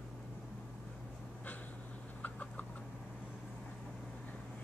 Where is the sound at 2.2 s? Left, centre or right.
Left.